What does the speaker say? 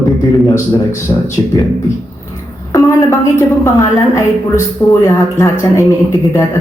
Mapipili niya as the next Chief PNP? Ang mga nabanggit niyo pong pangalan ay pulos po lahat-lahat yan ay may integridad at